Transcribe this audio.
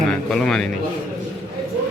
না, কলম আনিনি।